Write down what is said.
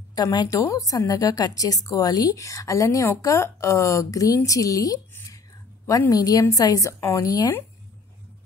Tomato సన్నగా cut చేసుకోవాలి. అలానే ఒక green chilli, 1 medium size onion.